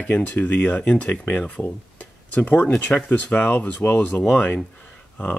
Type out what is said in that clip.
Into the intake manifold. It's important to check this valve as well as the line.